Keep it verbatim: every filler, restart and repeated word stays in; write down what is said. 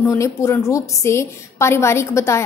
उन्होंने पूर्ण रूप से पारिवारिक बताया।